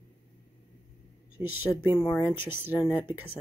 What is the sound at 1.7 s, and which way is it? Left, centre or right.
Speech, centre.